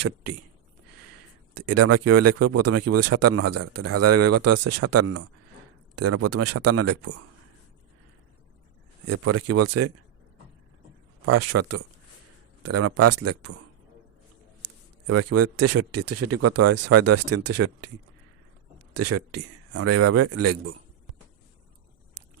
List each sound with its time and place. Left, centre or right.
1.5 s speech: right
9.0 s speech: right
11.3 s speech: right
15.0 s speech: right
18.9 s speech: right